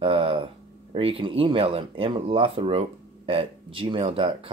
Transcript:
Or you can email him, mlothrop@gmail.com.